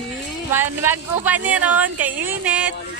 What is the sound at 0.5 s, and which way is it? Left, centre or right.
Speech, centre.